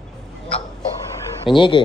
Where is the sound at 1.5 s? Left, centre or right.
Centre.